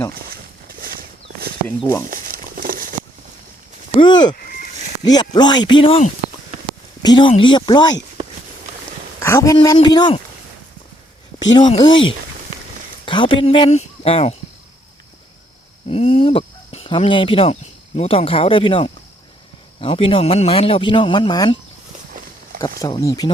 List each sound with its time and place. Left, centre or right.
0.1 s a sound: right
1.6 s speech: centre
2.0 s patter: right
3.9 s speech: centre
4.4 s a sound: left
5.1 s speech: centre
9.2 s speech: centre
11.5 s speech: centre
13.1 s speech: centre
15.9 s speech: left
22.6 s speech: centre